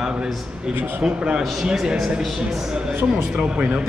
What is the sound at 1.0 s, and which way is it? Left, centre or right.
Speech, right.